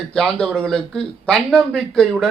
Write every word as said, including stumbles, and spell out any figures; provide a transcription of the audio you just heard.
சார்ந்தவர்களுக்கு தன்னம்பிக்கையுடன்.